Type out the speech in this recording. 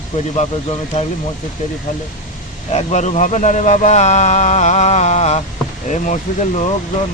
করি বাপের জমি থাকলে মসজিদ করে ফেলে, একবারও ভাবে না রে বাবা এই মসজিদের লোকজন।